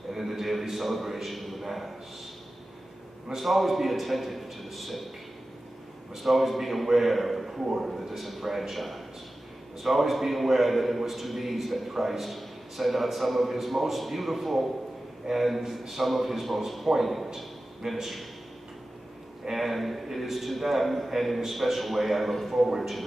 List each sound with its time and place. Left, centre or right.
0.1 s a sound: centre
0.7 s a man's voice: centre
3.3 s a man's voice: centre
6.2 s a man's voice: centre
17.8 s a man's voice: centre
19.5 s a man's voice: centre